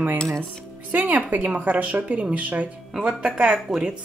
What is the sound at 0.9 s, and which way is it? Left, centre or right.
A woman's voice, right.